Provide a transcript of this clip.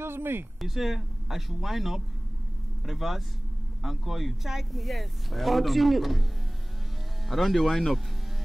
Excuse me. You say I should wind up, reverse, and call you. Check me, yes. Continue. I don't dey wind up.